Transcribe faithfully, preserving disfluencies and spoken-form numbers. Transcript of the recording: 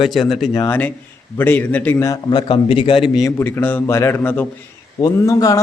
ചെന്നിട്ട് ഞാൻ ഇവിടെ ഇരുന്നിട്ട് ഇങ്ങനെ നമ്മളെ കമ്പനിക്കാർ മീൻ പിടിക്കണതും വല ഇടുന്നതും ഒന്നും കാണാൻ.